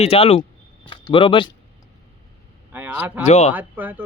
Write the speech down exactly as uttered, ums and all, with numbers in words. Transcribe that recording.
ચાલુ, બરોબર? જો.